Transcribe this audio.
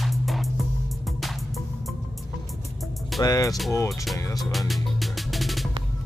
Fast oil change, that's what I need, bro.